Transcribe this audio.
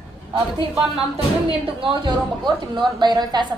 ពិធីបុណ្យអុំទូកនេះមានទូកងចូលរួមប្រកួតចំនួន390។